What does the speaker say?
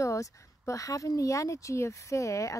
Does, but having the energy of fear.